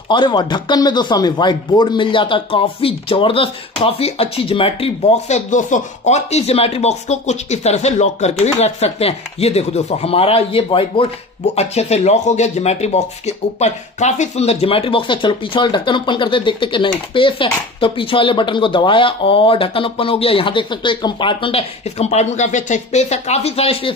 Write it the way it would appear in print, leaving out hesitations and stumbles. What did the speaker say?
और वह ढक्कन में दोस्तों हमें व्हाइट बोर्ड मिल जाता है। काफी जबरदस्त, काफी अच्छी ज्योमेट्री बॉक्स है दोस्तों। और इस ज्योमेट्री बॉक्स को कुछ इस तरह से लॉक करके भी रख सकते हैं। ये देखो दोस्तों, हमारा ये व्हाइट बोर्ड वो अच्छे से लॉक हो गया ज्योमेट्री बॉक्स के ऊपर। काफी सुंदर ज्योमेट्री बॉक्स है। चलो पीछे वाला ढक्कन ओपन करते हैं, देखते कि नहीं स्पेस है। तो पीछे वाले बटन को दबाया और ढक्कन ओपन हो गया। यहाँ देख सकते हो एक कंपार्टमेंट है, इस कंपार्टमेंट काफी अच्छा स्पेस है, काफी सारे।